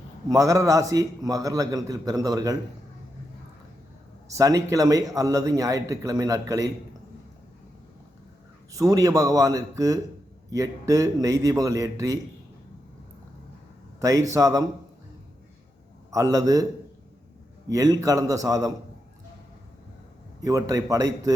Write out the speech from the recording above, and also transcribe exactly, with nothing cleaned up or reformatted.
மகர ராசி மகர லக்னத்தில் பிறந்தவர்கள் சனிக்கிழமை அல்லது ஞாயிற்றுக்கிழமை நாட்களில் சூரிய பகவானிற்கு எட்டு நெய் தீபங்கள் ஏற்றி தயிர் சாதம் அல்லது எள் கலந்த சாதம் இவற்றை படைத்து.